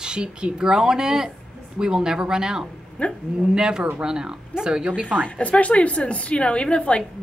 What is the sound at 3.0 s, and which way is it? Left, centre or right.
Speech, left.